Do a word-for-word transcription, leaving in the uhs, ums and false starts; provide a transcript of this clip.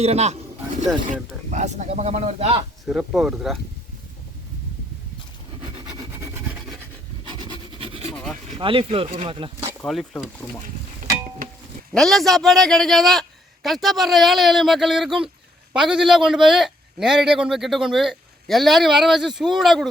வாசனை கம கமன்னு வருதா? சிறப்பாக வருதுடா. காலிஃப்ளவர் குருமாக்குண்ணா. காலிஃப்ளவர் குருமா. நல்ல சாப்பாடே கிடைக்காத கஷ்டப்படுற ஏழை எளிய மக்கள் இருக்கும் பகுதியில் கொண்டு போய் நேரடியாக கொண்டு போய் கிட்ட கொண்டு போய் எல்லாரையும் வர வச்சு சூடாக கொடு.